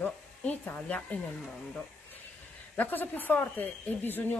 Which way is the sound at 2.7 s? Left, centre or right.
Left.